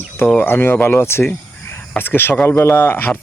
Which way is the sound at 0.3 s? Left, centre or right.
Left.